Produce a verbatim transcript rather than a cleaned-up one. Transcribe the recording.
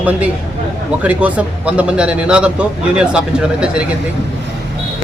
మంది ఒకరి కోసం వంద మంది అనే నినాదంతో యూనియన్ స్థాపించడం అయితే జరిగింది.